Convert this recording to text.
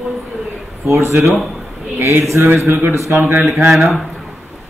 4080 इस बिल को डिस्काउंट करें लिखा है ना।